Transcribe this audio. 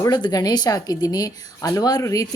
ಹವಳದ ಗಣೇಶ ಹಾಕಿದ್ದೀನಿ. ಹಲವಾರು ರೀತಿ.